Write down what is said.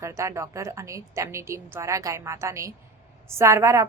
કરતા ડોક્ટર અને તેમની ટીમ દ્વારા ગાય માતાને સારવાર.